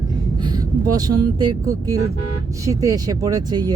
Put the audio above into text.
বসন্তের কোকিল শীতে এসে পড়েছে।